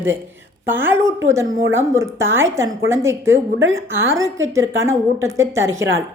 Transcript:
பாலூட்டுவதன் மூலம் ஒரு தாய் தன் குழந்தைக்கு உடல் ஆரோக்கியத்திற்கான ஊட்டத்தை தருகிறாள்.